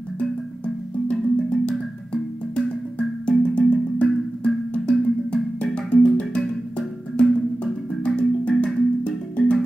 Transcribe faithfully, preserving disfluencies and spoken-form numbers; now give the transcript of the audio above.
(no speech)